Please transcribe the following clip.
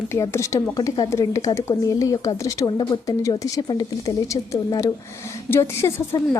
అదృష్టం ఒకటి కాదు, రెండు కాదు, కొన్ని ఏళ్ళు ఈ యొక్క అదృష్టం ఉండబోతుందని జ్యోతిష్య పండితులు తెలియజేస్తూ ఉన్నారు. జ్యోతిష్య శాస్త్రం.